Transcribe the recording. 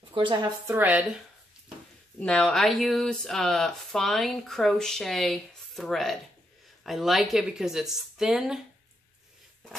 Of course, I have thread. Now I use fine crochet thread. I like it because it's thin.